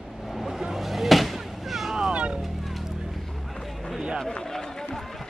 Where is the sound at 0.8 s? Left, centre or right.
Centre.